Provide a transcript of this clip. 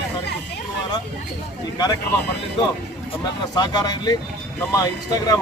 ತಾರೀಕು ಶುಕ್ರವಾರ ಈ ಕಾರ್ಯಕ್ರಮ ಬರಲಿದ್ದು, ನಮ್ಮೆಲ್ಲರ ಸಹಕಾರ ಇರಲಿ. ನಮ್ಮ ಇನ್ಸ್ಟಾಗ್ರಾಮ್.